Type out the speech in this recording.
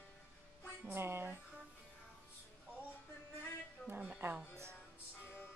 Nah. I'm out.